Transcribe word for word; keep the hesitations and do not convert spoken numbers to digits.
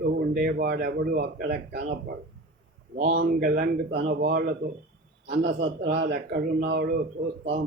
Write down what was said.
ఉండేవాడెవడూ అక్కడ కనపడడు. వాంగ్ లంగ్ తన వాళ్లతో అన్నసత్రాలెక్కడున్నాడో చూస్తాం.